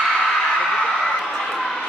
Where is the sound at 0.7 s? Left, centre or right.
Centre.